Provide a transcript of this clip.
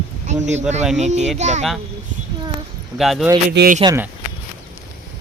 કુંડી ભરવાની હતી એટલે કાં ગા દોઈ લીધી છે ને.